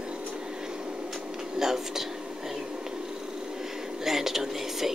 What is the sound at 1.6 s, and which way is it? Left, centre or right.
Speech, centre.